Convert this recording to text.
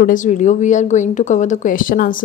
Today's video we are going to cover the question answer.